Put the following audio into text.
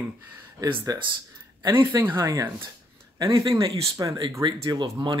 Is this. Anything high-end, anything that you spend a great deal of money